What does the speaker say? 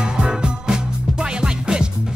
Fry you like fish.